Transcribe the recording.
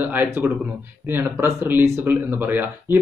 അയച്ചു കൊടുക്കുന്നു. ഇതിനെയാണ് പ്രസ് റിലീസുകൾ എന്ന് പറയുക. ഈ